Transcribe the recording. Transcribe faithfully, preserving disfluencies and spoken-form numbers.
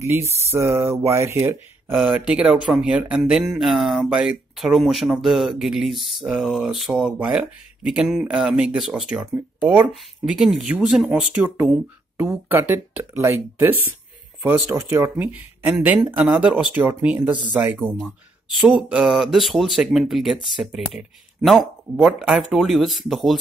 Gigli's uh, wire here, uh, take it out from here, and then uh, by thorough motion of the Gigli's uh, saw wire, we can uh, make this osteotomy, or we can use an osteotome to cut it like this, first osteotomy and then another osteotomy in the zygoma. So uh, this whole segment will get separated. Now what I've told you is the whole